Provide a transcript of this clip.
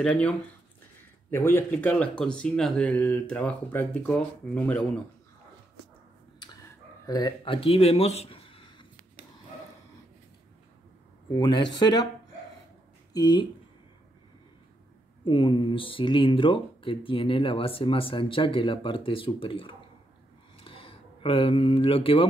Año les voy a explicar las consignas del trabajo práctico número 1. Aquí vemos una esfera y un cilindro que tiene la base más ancha que la parte superior. Lo que vamos